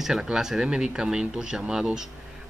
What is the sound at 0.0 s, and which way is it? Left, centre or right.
Speech, centre.